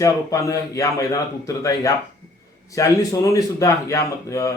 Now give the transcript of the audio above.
रूपानं या मैदानात उतरत आहे. ह्या शालिनी सोनवणे सुद्धा या.